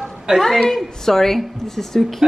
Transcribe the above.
I think. Sorry, this is too cute.